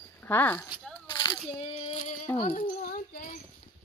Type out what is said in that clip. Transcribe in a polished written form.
Hả? Ừ.